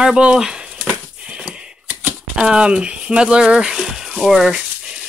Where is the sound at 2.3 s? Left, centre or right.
Centre.